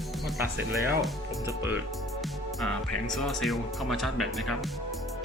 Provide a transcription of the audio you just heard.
เมื่อตัดเสร็จแล้วผมจะเปิด แผงโซลาร์เซลล์เข้ามาชาร์จแบตนะครับ